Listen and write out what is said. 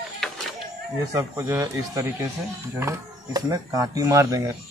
ये सबको जो है इस तरीके से जो है इसमें कांटी मार देंगे।